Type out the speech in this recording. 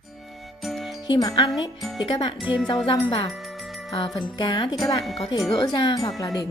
Khi mà ăn ấy thì các bạn thêm rau răm vào. Phần cá thì các bạn có thể gỡ ra hoặc là để.